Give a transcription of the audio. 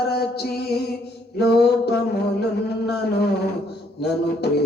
మరచి లోపములున్నను నన్ను.